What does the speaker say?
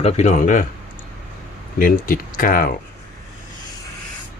แล้วพี่น้องเด้อ เน้นติด9